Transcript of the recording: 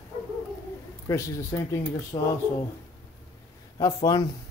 Chrissy's the same thing you just saw, so have fun.